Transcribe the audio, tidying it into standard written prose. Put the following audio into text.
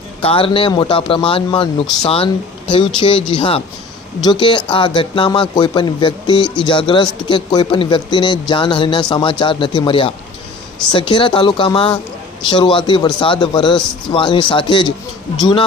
કારને મોટા પ્રમાણમાં નુકસાન થયું છે. જી હા, જોકે આ ઘટનામાં કોઈપણ વ્યક્તિ ઈજાગ્રસ્ત કે કોઈપણ વ્યક્તિને જાનહાનિના સમાચાર નથી મળ્યા. સખેરા તાલુકામાં શરૂઆતી વરસાદ વરસવાની સાથે જ જૂના.